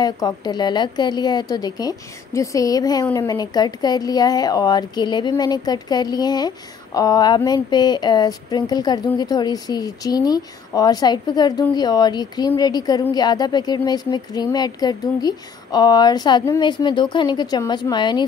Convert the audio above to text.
Cocktail अलग कर लिया है। तो देखें जो सेब हैं उन्हें मैंने कट कर लिया है और केले भी मैंने कट कर लिए हैं। और अब मैं इन पे स्प्रिंकल कर दूंगी थोड़ी सी चीनी और साइड पे कर दूंगी। और ये क्रीम रेडी करूंगी, आधा पैकेट में इसमें क्रीम ऐड कर दूंगी और साथ में मैं इसमें 2 खाने के चम्मच मायोनीज।